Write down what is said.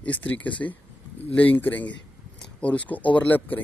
इस तरीके से लेइंग करेंगे और उसको ओवरलैप करेंगे।